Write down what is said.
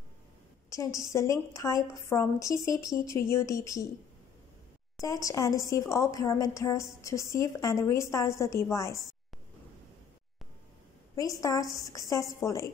Change the link type from TCP to UDP. Set and save all parameters to save and restart the device. Restart successfully.